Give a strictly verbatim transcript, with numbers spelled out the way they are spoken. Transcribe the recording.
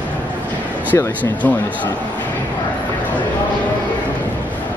She like she enjoying this shit.